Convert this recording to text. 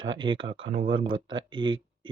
1 આખાનો વર્ગ વત્તા 1.